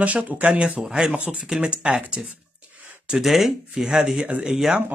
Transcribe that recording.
نشط وكان يثور، هاي المقصود في كلمة active. Today في هذه الأيام.